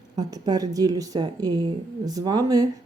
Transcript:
А тепер ділюся і з вами.